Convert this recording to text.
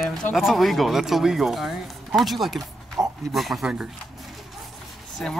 That's illegal. That's illegal. All right. How would you like it? Oh, you broke my finger. Sam,